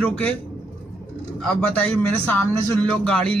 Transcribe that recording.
रुके। अब बताइए, मेरे सामने से उन लोग गाड़ी।